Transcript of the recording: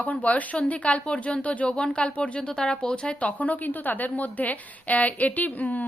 যখন বয়ঃসন্ধিকাল পর্যন্ত, যৌবনকাল পর্যন্ত তারা পৌঁছায়, তখনও কিন্তু তাদের মধ্যে এটি